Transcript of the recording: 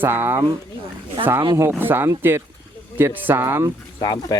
3 36 37 73 38.